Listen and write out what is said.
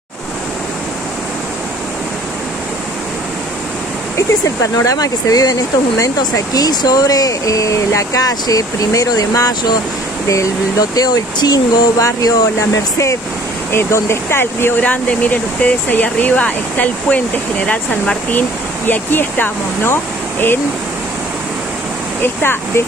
Este es el panorama que se vive en estos momentos aquí sobre la calle Primero de Mayo del loteo El Chingo, barrio La Merced, donde está el Río Grande. Miren ustedes ahí arriba está el puente General San Martín y aquí estamos, ¿no? En esta